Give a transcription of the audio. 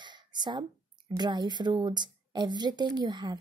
Some dry fruits, everything you have.